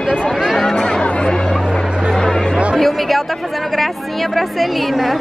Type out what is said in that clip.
E o Miguel tá fazendo gracinha pra Celina.